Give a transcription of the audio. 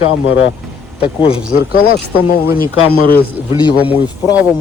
Камера також в зеркалах встановлені, камери в лівому і в правому.